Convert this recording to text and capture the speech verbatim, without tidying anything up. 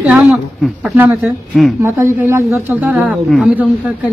हम पटना में थे, माता जी का इलाज उधर चलता रहा, हम इधर उनका।